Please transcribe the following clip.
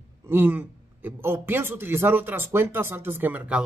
O pienso utilizar otras cuentas antes que Mercado.